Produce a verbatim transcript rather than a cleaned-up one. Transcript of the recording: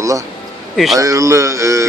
İnşallah. Hayırlı e,